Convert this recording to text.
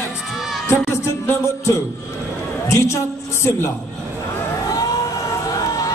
Contestant number 2, Gichak Simla.